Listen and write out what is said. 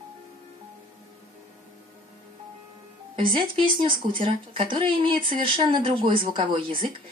Взять песню Скутера, которая имеет совершенно другой звуковой язык,